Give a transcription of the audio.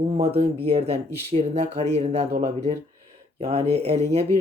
Ummadığın bir yerden, iş yerinden, kariyerinden de olabilir. Yani eline bir